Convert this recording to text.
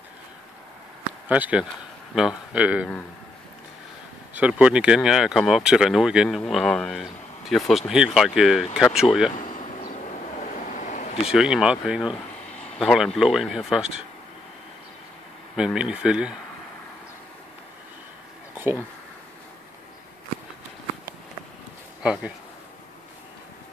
Hej skat. Nå, så er det på den igen. Jeg er kommet op til Renault igen nu, og de har fået sådan en hel række Captur hjem. De ser jo egentlig meget pæne ud. Der holder en blå en her først. Med en almindelig fælge. Og krom. Pakke.